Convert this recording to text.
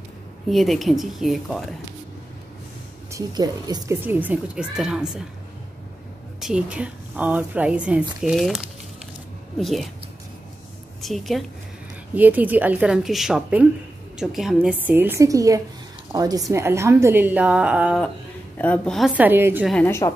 ये देखें जी, ये एक और है, ठीक है। इसके स्लीव्स हैं कुछ इस तरह से, ठीक है। और प्राइस हैं इसके ये, ठीक है। ये थी जी अलकरम की शॉपिंग जो कि हमने सेल से की है और जिसमें अल्हम्दुलिल्लाह बहुत सारे जो है ना शॉपिंग।